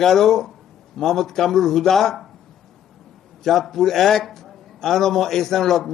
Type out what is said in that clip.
11 Mohammad Kamrul Huda, Chandpur 1 Anam Ehsanul Haque.